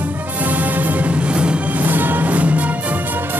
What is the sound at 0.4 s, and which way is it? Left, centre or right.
Music, right.